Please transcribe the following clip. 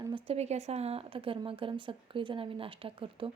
आणि मस्तपैकी असा हा आता गरमागरम सगळेजण आम्ही नाश्ता करतो.